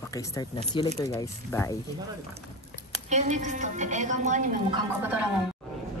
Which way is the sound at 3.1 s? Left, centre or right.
Right.